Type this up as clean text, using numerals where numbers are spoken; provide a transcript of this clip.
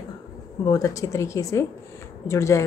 बहुत अच्छे तरीके से जुड़ जाएगा।